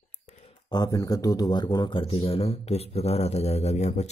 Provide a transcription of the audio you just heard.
आप इनका दो दो बार गुणा करते जाना तो इस प्रकार आता जाएगा। अब यहाँ पर।